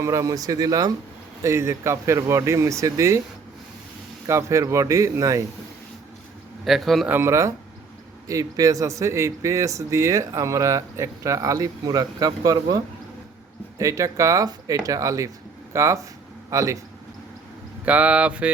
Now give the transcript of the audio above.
আমরা মুছে দিলাম। এই যে কাফের বডি মুছে দিই, কাফের বডি নাই। এখন আমরা এই পেজ আছে, এই পেজ দিয়ে আমরা একটা আলিফ মুরাক্কাব করব। এটা কাফ, এটা আলিফ, কাফ আলিফ, কাফে।